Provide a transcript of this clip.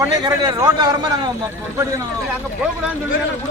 Correct ரோட்ல வரமா நாங்க அங்க போக கூடாதுன்னு சொல்லி.